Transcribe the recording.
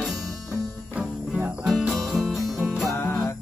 Ayaw ako.